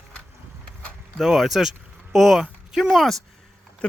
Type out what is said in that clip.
Давай, це ж. О, Тімас! Ти.